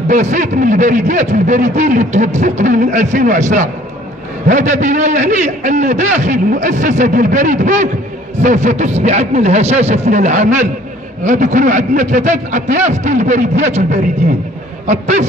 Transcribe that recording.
بسيط من البريديات والبريدين اللي توظفوا قبل من 2010. هذا بما يعني ان داخل مؤسسة ديال بريد بنك سوف تصبح عندنا الهشاشه في العمل، غادي يكونوا عندنا ثلاثة أطياف ديال البريديات والبريديين. الطيف.